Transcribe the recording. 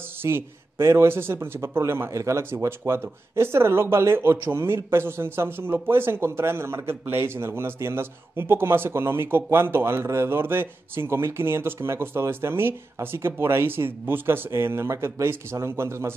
Sí, pero ese es el principal problema, el Galaxy Watch 4. Este reloj vale 8,000 pesos en Samsung, lo puedes encontrar en el Marketplace y en algunas tiendas un poco más económico. ¿Cuánto? Alrededor de 5,500 que me ha costado este a mí. Así que por ahí si buscas en el Marketplace quizá lo encuentres más.